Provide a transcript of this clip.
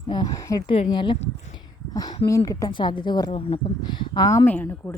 ഇട്ട് കഴിഞ്ഞാൽ മീൻ കിട്ടാൻ സാധ്യത കുറവാണ്. അപ്പം ആമയാണ് കൂടുതൽ.